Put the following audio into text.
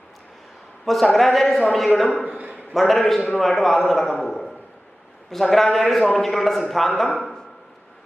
അപ്പോൾ ശങ്കരാചാര്യ സ്വാമിജികളും മണ്ഡന മിശ്രനുമായിട്ട് വാദം നടക്കാൻ പോവുകയാണ്. അപ്പോൾ ശങ്കരാചാര്യ സ്വാമിജികളുടെ സിദ്ധാന്തം